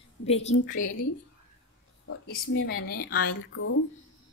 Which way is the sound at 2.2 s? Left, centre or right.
Left.